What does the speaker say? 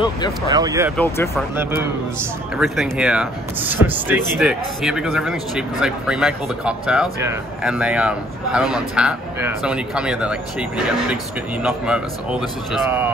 Built different. Hell yeah, built different. The booze. Everything here so sticky. It sticks. Here because everything's cheap because they pre-make all the cocktails. Yeah. And they have them on tap. Yeah. So when you come here, they're like cheap and you get a big scoop and you knock them over. So all this is just.